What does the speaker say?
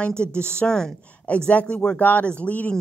To discern exactly where God is leading.